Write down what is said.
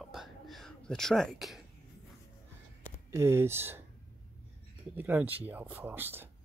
The trick is put the groundsheet up first.